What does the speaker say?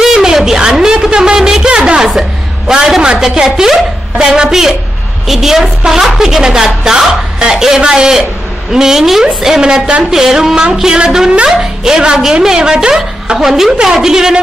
කිරීමේදී. අන්න ඒක තමයි මේකේ අදහස. ඔයාලට මතක ඇති දැන් අපි ඉඩියම්ස් පහක් ඉගෙන ගත්තා. ඒවායේ මීනින්ග්ස් එහෙම නැත්නම් තේරුම් මං කියලා දුන්නා. ඒ වගේම ඒවට හොඳින් පැහැදිලි වෙන.